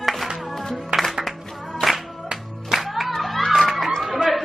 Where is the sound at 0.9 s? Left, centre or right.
Right.